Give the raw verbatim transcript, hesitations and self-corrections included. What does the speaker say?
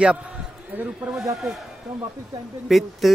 आप अगर ऊपर वो जाते तो हम वापस टाइम पे। पित्त।